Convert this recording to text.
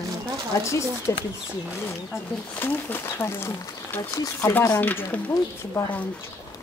Очистить апельсин. Апельсинку схватить. Очистить. А бараночку будете? Бараночку?